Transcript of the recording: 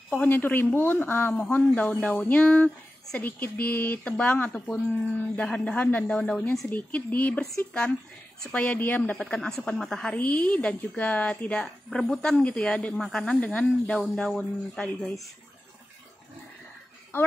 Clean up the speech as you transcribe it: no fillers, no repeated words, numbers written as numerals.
Pohonnya itu rimbun, mohon daun-daunnya sedikit ditebang ataupun dahan-dahan dan daun-daunnya sedikit dibersihkan supaya dia mendapatkan asupan matahari dan juga tidak berebutan gitu ya makanan dengan daun-daun tadi guys.